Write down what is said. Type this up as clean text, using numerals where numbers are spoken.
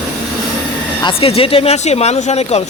আজকে যে টাইমে আসি মানুষ অনেক কম।